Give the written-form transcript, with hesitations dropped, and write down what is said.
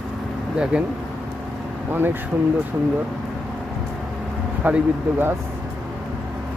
দেখেন অনেক সুন্দর সুন্দর সারিবদ্ধ গাছ।